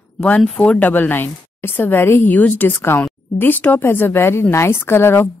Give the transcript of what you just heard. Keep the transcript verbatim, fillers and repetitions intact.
one four double nine. It's a very huge discount. This top has a very nice color of